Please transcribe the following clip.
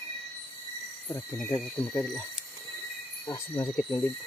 Parang kinagat ako mga kaidol. Sobrang sakit yung leg ko.